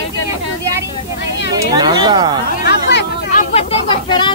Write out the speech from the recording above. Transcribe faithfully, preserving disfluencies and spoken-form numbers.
Nada. Ah, pues, ah, pues tengo esperanza.